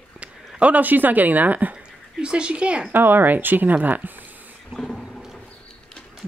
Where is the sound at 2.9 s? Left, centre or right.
Right.